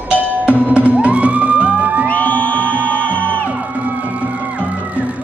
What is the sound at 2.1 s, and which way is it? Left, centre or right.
Music, left.